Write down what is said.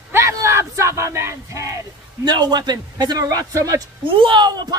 That lops off a man's head! No weapon has ever wrought so much woe upon